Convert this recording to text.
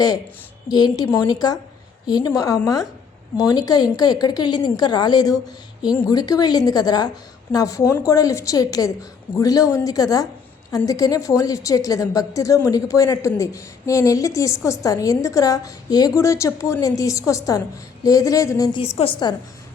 ఏంటి మౌనిక, ఏంటి అమ్మా మౌనిక ఇంకా ఎక్కడికి వెళ్ళింది, ఇంకా రాలేదు? ఏం గుడికి వెళ్ళింది కదరా, నా ఫోన్ కూడా లిఫ్ట్ చేయట్లేదు. గుడిలో ఉంది కదా అందుకనే ఫోన్ లిఫ్ట్ చేయట్లేదు, భక్తిలో మునిగిపోయినట్టుంది. నేను వెళ్ళి తీసుకొస్తాను. ఎందుకురా, ఏ గుడో చెప్పు, నేను తీసుకొస్తాను. లేదు లేదు నేను తీసుకొస్తాను.